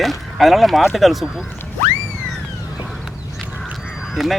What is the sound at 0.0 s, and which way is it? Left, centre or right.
Speech, centre.